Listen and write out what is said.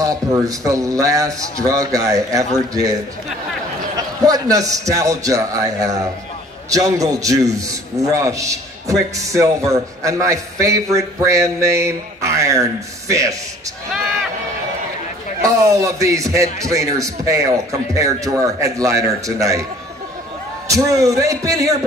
Poppers, the last drug I ever did. What nostalgia I have. Jungle Juice, Rush, Quicksilver, and my favorite brand name, Iron Fist. All of these head cleaners pale compared to our headliner tonight. True, they've been here.